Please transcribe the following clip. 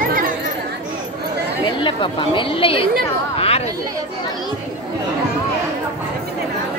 மெல்ல பாப்பா, மெல்ல ஆறுது.